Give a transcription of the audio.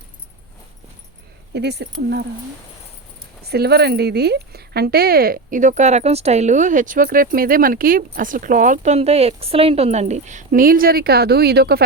ఇది ఉన్నారా? సిల్వర్ అండి ఇది. అంటే ఇది ఒక రకం style. HO crepe మీదే మనకి అసలు క్లాత్ అంతా ఎక్సలెంట్ ఉందండి. నీల్ జరీ కాదు, ఇది ఒక.